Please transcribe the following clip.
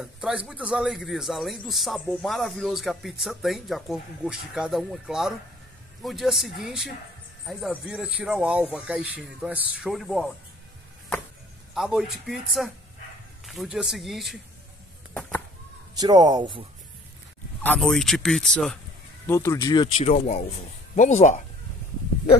Traz muitas alegrias, além do sabor maravilhoso que a pizza tem, de acordo com o gosto de cada um, é claro. No dia seguinte, ainda vira tira o alvo a caixinha, então é show de bola. À noite pizza, no dia seguinte, tira o alvo. À noite pizza, no outro dia tira o alvo. Vamos lá. E